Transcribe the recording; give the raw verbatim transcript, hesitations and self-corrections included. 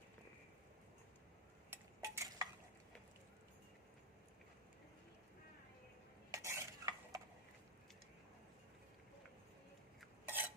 (no speech)